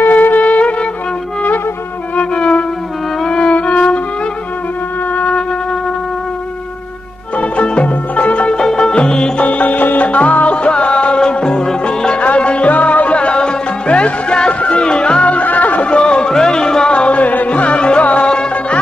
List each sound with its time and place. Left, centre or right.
0.0 s music: left
2.3 s music: left
7.3 s music: left
8.5 s music: centre
9.4 s music: left
11.1 s music: centre
12.2 s middle eastern music: left
12.7 s music: left
14.8 s music: left
15.3 s music: left
15.9 s music: left
16.9 s music: left
17.5 s music: left